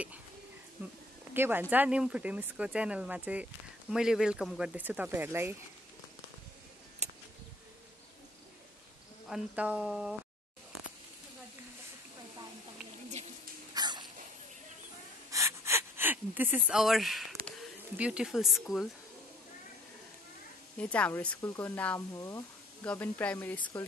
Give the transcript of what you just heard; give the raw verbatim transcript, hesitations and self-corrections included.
के भन्छ निमफुटे मिसको च्यानलमा चाहिँ मैले welcome गर्दैछु तपाईँहरूलाई। अन्त this is our beautiful school. यो चाहिँ हाम्रो स्कुलको नाम हो, government primary school.